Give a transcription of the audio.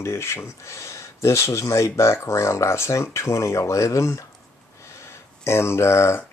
Condition. This was made back around, I think, 2011, and